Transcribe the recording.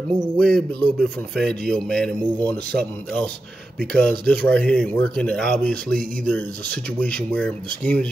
Move away a little bit from Fangio, man, and move on to something else, because this right here ain't working. And obviously either is a situation where the scheme is